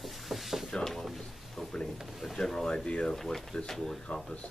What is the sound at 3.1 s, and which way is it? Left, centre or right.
Speech, centre.